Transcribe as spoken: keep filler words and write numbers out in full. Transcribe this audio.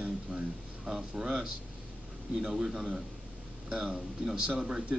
Game plan. Uh, for us, you know, we're gonna, uh, you know, celebrate this.